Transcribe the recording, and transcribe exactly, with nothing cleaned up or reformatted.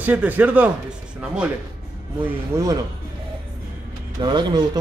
Siete, ¿cierto? Es, es una mole. Muy, muy bueno. La verdad que me gustó.